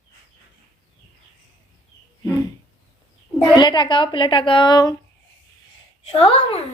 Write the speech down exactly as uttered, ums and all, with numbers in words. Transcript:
হুম, plate আগাও, plate আগাও। সব।